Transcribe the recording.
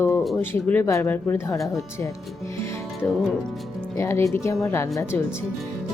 সেগুলোই বারবার করে ধরা হচ্ছে আর কি। তো আর এদিকে আমার রান্না চলছে।